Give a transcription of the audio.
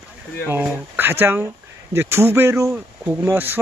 가장 이제 두 배로 고구마 수확.